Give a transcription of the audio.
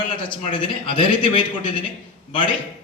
Touch ಮಾಡಿದ್ದೀನಿ, ಅದೇ ರೀತಿ ವೆಯ್ಟ್ ಕೊಟ್ಟಿದ್ದೀನಿ, ಬಾಡಿ.